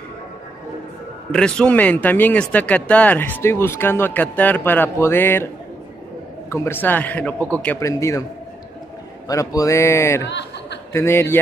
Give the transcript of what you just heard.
Resumen, también está Qatar. Estoy buscando a Qatar para poder conversar lo poco que he aprendido, para poder tener ya.